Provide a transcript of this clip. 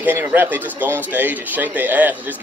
Can't even rap. They just go on stage and shake their ass and just.